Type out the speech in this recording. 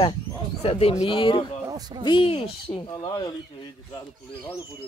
Seu Demiro. Vixe. Olha lá, ali de trás do puleiro. Olha o puleiro.